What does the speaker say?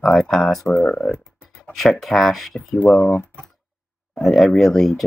Bypass or check cashed, if you will. I really